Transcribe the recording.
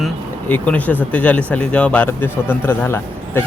1947 साली जेव्हा भारत देश स्वतंत्र झाला, त्याच्या.